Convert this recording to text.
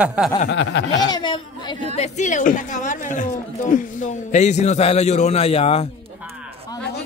Míreme, es que a usted sí le gusta acabarme, don. Ey, si no sabe la llorona ya.